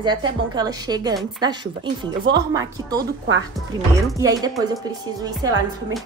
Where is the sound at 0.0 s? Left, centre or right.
Centre.